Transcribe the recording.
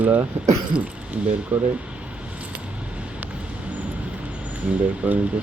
বের করে নিতে।